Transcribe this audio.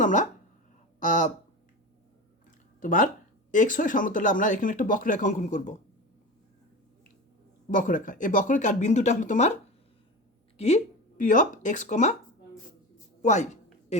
আমরা তোমার x Y সমতলে আমরা এখানে একটা বক্ররেখা অঙ্কন করব। বক্ররেখা, এই বক্ররেখার বিন্দুটা হলো তোমার কি? P of x comma y। এই।